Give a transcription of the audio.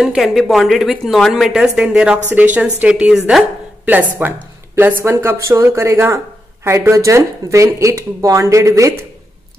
Can be bonded with non-metals, then their oxidation state is the +1. +1 कब show करेगा hydrogen? When it bonded with